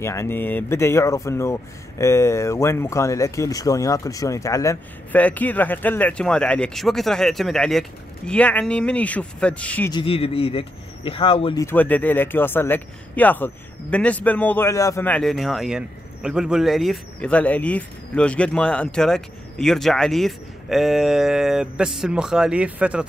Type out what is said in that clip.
يعني بدا يعرف انه وين مكان الأكل، شلون ياكل، شلون يتعلم، فأكيد راح يقل الاعتماد عليك. ايش وقت راح يعتمد عليك؟ يعني من يشوف فد شيء جديد بايدك يحاول يتودد لك، يوصل لك، ياخذ. بالنسبة لموضوع الالافه ما عليه نهائيا، البلبل الاليف يظل اليف، لو قد ما انترك يرجع اليف. بس المخاليف فترة.